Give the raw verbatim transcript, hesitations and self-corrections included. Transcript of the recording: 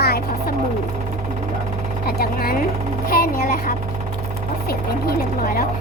ายเพราะสบู่ ถัดจากนั้นแค่นี้เลยครับ ก็เสร็จเป็นที่เรียบร้อยแล้ว